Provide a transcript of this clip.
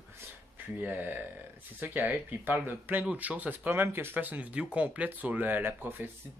Puis c'est ça qui arrive. Puis il parle de plein d'autres choses. Ça se pourrait même que je fasse une vidéo complète sur la prophétie.